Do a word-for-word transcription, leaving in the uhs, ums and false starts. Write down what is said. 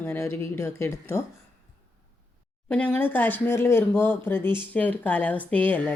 അങ്ങനെ ഒരു വീഡിയോ ഒക്കെ എടുത്തു. അപ്പോൾ ഞങ്ങൾ കാശ്മീരിൽ വരുമ്പോൾ പ്രതീക്ഷിച്ച ഒരു കാലാവസ്ഥയേ അല്ല.